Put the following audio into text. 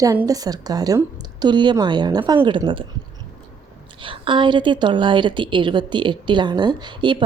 രണ്ട് സർക്കാരും തുല്യമായാണ് പങ്കിടുന്നത്. 1978-ലാണ് ഈ.